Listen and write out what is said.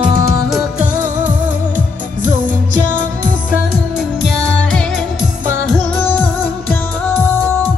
Cao dùng trắng sân nhà em mà hương cao.